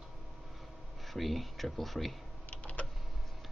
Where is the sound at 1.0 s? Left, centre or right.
Centre.